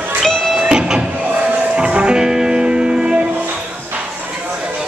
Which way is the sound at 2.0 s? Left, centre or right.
Right.